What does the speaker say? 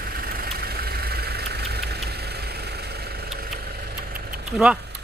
이리 와.